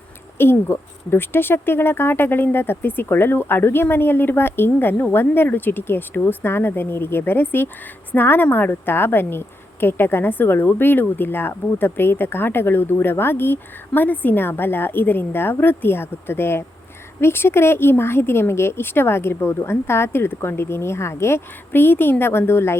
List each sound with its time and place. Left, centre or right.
0.3 s speech: left